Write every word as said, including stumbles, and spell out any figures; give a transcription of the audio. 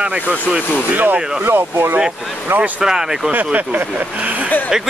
Strane consuetudini, L'obolo, sì. No? Che strane consuetudini. E